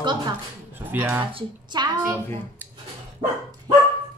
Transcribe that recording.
Cotta. Sofia. Ciao. Sofia.